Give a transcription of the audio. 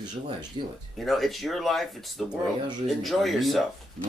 Желаешь делать. It's your life, it's the world. Твоя жизнь, Enjoy это мир. Yourself.